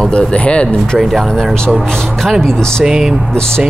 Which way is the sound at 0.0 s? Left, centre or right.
Centre.